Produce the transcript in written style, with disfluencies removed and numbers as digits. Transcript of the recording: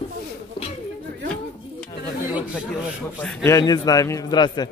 Я не знаю, здрасте.